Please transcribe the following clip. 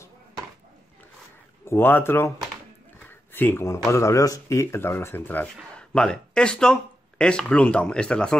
4, 5, bueno, 4 tableros y el tablero central. Vale, esto es Bluntauan. Esta es la zona.